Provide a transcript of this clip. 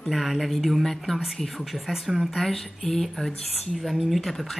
La vidéo maintenant parce qu'il faut que je fasse le montage et d'ici 20 minutes à peu près.